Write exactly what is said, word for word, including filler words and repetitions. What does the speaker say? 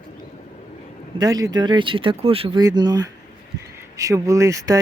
Далі, до речі, також видно, що були старі.